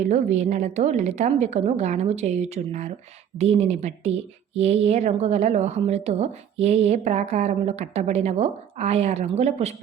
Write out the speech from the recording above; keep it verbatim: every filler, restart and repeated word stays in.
వీణలతో లలితాంబికను గానము చేయుచున్నారు. దీనిని బట్టి ఏ ఏ రంగుగల లోహములతో ఏ ఏ ప్రాకారములు కట్టబడినవో ఆయా రంగుల పుష్ప.